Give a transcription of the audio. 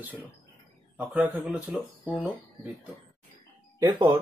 ছিল, অক্ষরেখাগুলো ছিল পূর্ণ বৃত্ত। এরপর।